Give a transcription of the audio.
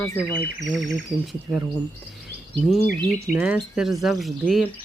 Називають Великим четвергом. Мій дід Нестер завжди.